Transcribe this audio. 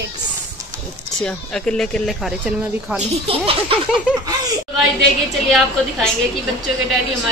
अच्छा, अकेले अकेले खा रहे, चलो मैं भी खा लूँ। गाइस देखिए, चलिए आपको दिखाएंगे कि बच्चों के डैडी हमारे।